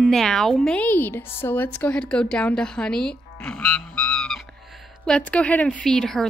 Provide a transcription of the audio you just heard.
Now made. So let's go ahead and go down to Honey. Let's go ahead and feed her.